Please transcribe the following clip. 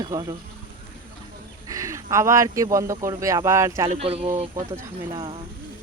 করো, আবার কে বন্ধ করবে, আবার চালু করব, কত ঝামেলা।